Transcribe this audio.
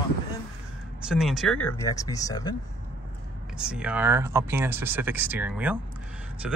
So in the interior of the XB7, you can see our Alpina specific steering wheel. So